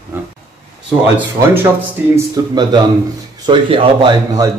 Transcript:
Ja. So als Freundschaftsdienst tut man dann solche Arbeiten halt.